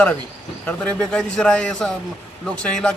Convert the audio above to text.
करावी. खरं तर हे बेकायदेशीर आहे, हे लोकशाहीला.